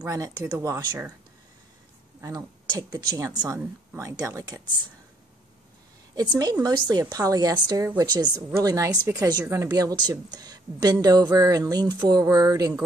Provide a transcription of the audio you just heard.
Run it through the washer. I don't take the chance on my delicates. It's made mostly of polyester, which is really nice because you're going to be able to bend over and lean forward and